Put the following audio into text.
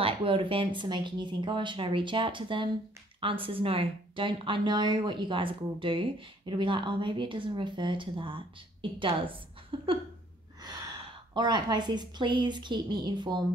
Like world events are making you think, oh, should I reach out to them? Answer's no. Don't. I know what you guys will do. It'll be like, oh, maybe it doesn't refer to that. It does. All right, Pisces, please keep me informed.